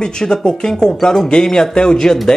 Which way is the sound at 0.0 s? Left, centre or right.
Centre.